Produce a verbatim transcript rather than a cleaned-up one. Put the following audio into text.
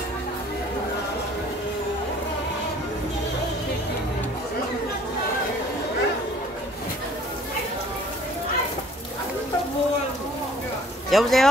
여보세요?